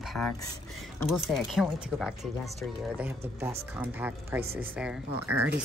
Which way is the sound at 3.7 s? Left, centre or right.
Centre.